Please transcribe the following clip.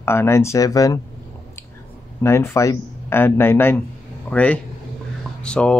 97, 95, and 99. Okay, so